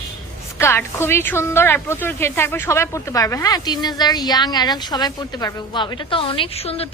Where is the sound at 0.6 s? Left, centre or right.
Centre.